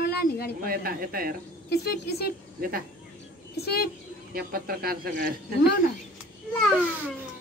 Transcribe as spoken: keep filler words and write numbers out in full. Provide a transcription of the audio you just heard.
होला नि गाडी। यता यता हेर। Speed speed. यता। स्पिड। यहाँ पत्रकारसँग घुमाउ न।